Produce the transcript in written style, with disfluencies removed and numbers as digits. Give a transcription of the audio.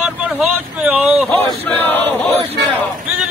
होश में आओ, होश में आओ, होश में आओ।